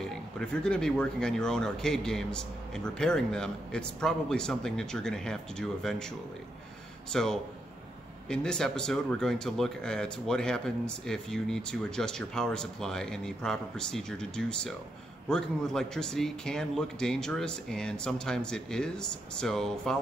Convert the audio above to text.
But if you're going to be working on your own arcade games and repairing them, it's probably something that you're going to have to do eventually. So in this episode, we're going to look at what happens if you need to adjust your power supply and the proper procedure to do so. Working with electricity can look dangerous, and sometimes it is, so follow